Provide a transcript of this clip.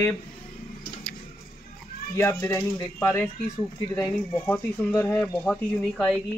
ये आप डिजाइनिंग देख पा रहे हैं, इसकी सूट की डिजाइनिंग बहुत ही सुंदर है, बहुत ही यूनिक आएगी।